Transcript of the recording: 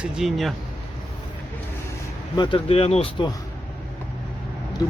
Сидіння 1,90 м.